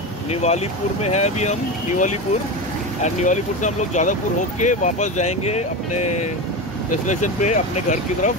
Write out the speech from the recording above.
निवालीपुर में है अभी हम, निवालीपुर। एंड निवालीपुर से हम लोग जादवपुर होके वापस जाएंगे अपने डेस्टिनेशन पे, अपने घर की तरफ।